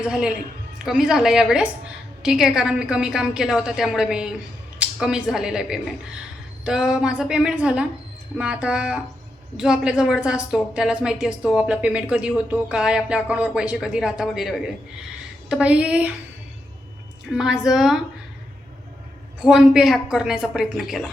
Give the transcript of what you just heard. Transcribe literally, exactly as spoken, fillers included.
झालेलं आहे, कमी झालं यावेळेस, ठीक आहे, कारण मी कमी काम केलं होतं, त्यामुळे मी कमीच झालेलं आहे पेमेंट. तर माझा पेमेंट झाला. मग आता जो आपल्या जवळचा असतो त्यालाच माहिती असतो आपला पेमेंट कधी होतो, काय आपल्या अकाउंटवर पैसे कधी राहतात वगैरे वगैरे. तर बाई, माझं फोनपे हॅक करण्याचा प्रयत्न केला.